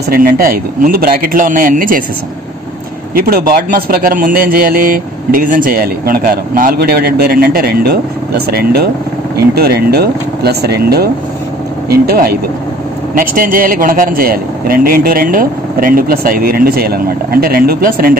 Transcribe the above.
2 అంటే 5. ముందు బ్రాకెట్లో ఉన్నాయన్నీ చేసేసాం. ఇప్పుడు బాడ్మాస్ ప్రకారం ముందు ఏం చేయాలి? డివిజన్ చేయాలి, గుణకారం. 4 డివైడెడ్ బై 2 అంటే 2 plus 2 into 2 plus 2 into 5. Next ఏం చేయాలి? గుణకారం చేయాలి. 2 ఇంటూ 2 2 ప్లస్ 5, ఈ రెండు చేయాలన్నమాట. అంటే 2 ప్లస్ 2.